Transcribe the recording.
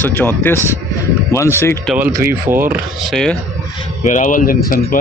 134 16334 से वेरावल जंक्शन पर।